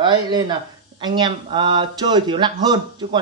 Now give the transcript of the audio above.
Đấy, nên là anh em chơi thì nó nặng hơn, chứ còn.